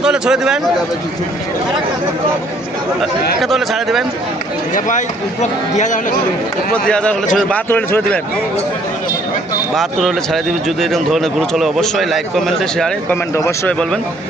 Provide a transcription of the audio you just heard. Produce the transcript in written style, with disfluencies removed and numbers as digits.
হলে ছেড়ে দিবেন? কত হলে ছাড়ে দিবেন? এটা ভাই উপর 2000 হলে। উপর 2000 হলে ছেড়ে, 72 হলে ছেড়ে দিবেন। 72 হলে ছাড়ে দিবেন। যদি এরকম ধরনের গরু চলে অবশ্যই লাইক, কমেন্টে, শেয়ারে কমেন্ট অবশ্যই বলবেন।